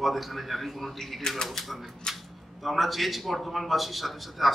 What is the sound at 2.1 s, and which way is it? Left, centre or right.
Speech, centre.